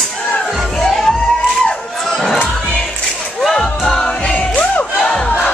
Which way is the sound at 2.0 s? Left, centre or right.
Centre.